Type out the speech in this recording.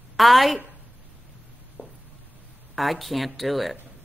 I can't do it.